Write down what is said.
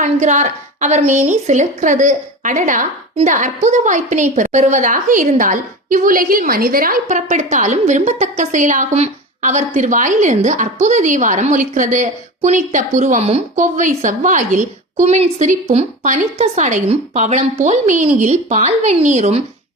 காண்கிறார். அவர் மேனி சிலிர்க்கிறது. அடடா, இந்த அற்புத வாய்ப்பினை பெறுவதாக இருந்தால் இவ்வுலகில் மனிதராய் புறப்படுத்தாலும் விரும்பத்தக்க செயலாகும். அவர் திருவாயிலிருந்து அற்புத தேவாரம் ஒலிக்கிறது. புனித்த புருவமும் கொவ்வை செவ்வாயில் குமிழ் சிரிப்பும் பனித்த சடையும் பவளம் போல் மேனியில் பால் வெந்நீரும்.